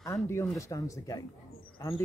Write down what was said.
Andy understands the game. Andy